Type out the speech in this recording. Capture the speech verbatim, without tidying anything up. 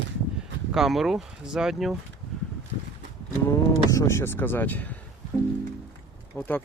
Камеру задню. Ну, що ще сказати? Отак.